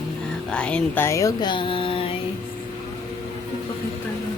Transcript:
Kain tayo, guys. Pakita.